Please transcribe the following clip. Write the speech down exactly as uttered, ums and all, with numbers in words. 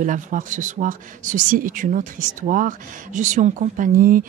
La voir ce soir. Ceci est une autre histoire. Je suis en compagnie.